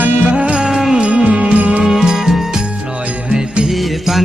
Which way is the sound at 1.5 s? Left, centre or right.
Right.